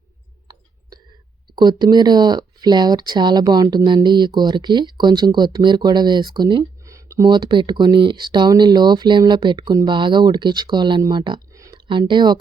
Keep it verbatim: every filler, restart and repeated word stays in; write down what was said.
కొత్తిమీర ఫ్లేవర్ చాలా బాగుంటుందండి ఈ కూరకి. కొంచెం కొత్తిమీర కూడా వేసుకుని మూత పెట్టుకొని స్టవ్ని లో ఫ్లేమ్లో పెట్టుకుని బాగా ఉడికించుకోవాలన్నమాట. అంటే ఒక.